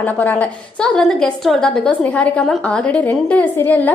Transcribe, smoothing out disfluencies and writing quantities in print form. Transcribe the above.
பண்ண போறாங்க. ஸோ அது வந்து கெஸ்ட் ரோல் தான். Because Niharika ma'am already 2 சீரியல்ல